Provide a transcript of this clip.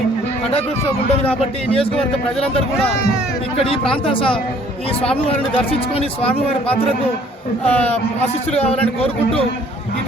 కటాక్షం ఉంటుంది. కాబట్టి నియోజకవర్గ ప్రజలందరూ కూడా ఇక్కడ ఈ ప్రాంత ఈ స్వామివారిని దర్శించుకొని స్వామివారి పాత్రకు ఆశీస్సులు కావాలని కోరుకుంటూ.